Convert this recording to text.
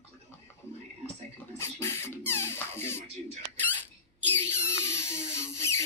My ass, I could message my friend. I'll get my team tack. Meantime, is there an officer?